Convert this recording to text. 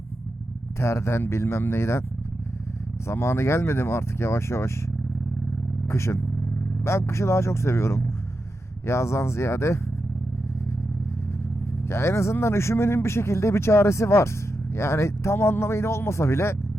Terden bilmem neyden. Zamanı gelmedi mi artık yavaş yavaş kışın? Ben kışı daha çok seviyorum. Yazdan ziyade. Ya en azından üşümenin bir şekilde bir çaresi var. Yani tam anlamıyla olmasa bile.